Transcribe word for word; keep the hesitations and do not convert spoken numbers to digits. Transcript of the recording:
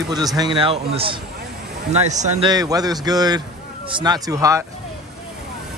People just hanging out on this nice Sunday. Weather's good. It's not too hot.